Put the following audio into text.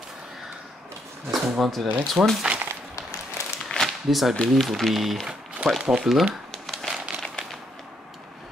Let's move on to the next one. This, I believe, will be quite popular.